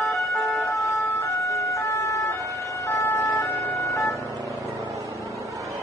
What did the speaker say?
(no speech)